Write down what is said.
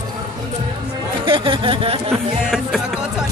Yes, Makoto.